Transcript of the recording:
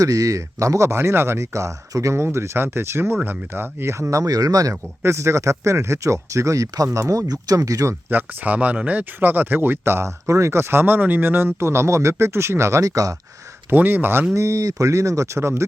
들이 나무가 많이 나가니까 조경공들이 저한테 질문을 합니다. 이 한 나무에 얼마냐고. 그래서 제가 답변을 했죠. 지금 이팝나무 6점 기준 약 4만원에 출하가 되고 있다. 그러니까 4만원이면은 또 나무가 몇백 주씩 나가니까 돈이 많이 벌리는 것처럼.